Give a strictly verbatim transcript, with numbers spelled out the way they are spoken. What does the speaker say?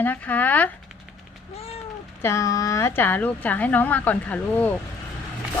นะคะ จ๋าจ๋าลูกจ๋าให้น้องมาก่อนค่ะลูก